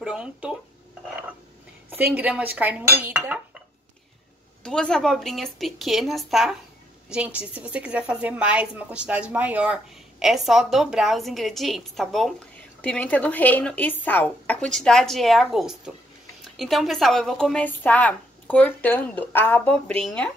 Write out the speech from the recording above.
Pronto. 100 gramas de carne moída. Duas abobrinhas pequenas, tá? Gente, se você quiser fazer mais, uma quantidade maior, é só dobrar os ingredientes, tá bom? Pimenta do reino e sal. A quantidade é a gosto. Então, pessoal, eu vou começar cortando a abobrinha.